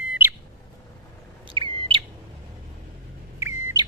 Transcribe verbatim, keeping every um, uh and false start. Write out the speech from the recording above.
(no speech)